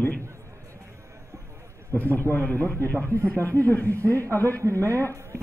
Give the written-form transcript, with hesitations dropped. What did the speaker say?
Voici donc Warrior des Bottes qui est parti. C'est un fils de Fuissé avec une mère.